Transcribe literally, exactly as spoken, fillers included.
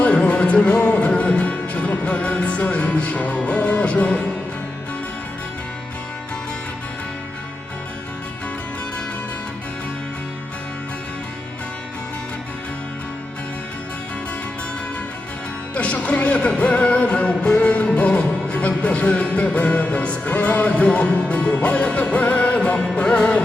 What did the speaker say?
Люди, що трапляється інша лажа. Те, що крає тебе невпинно і бентежить тебе без краю, убиває тебе напевно.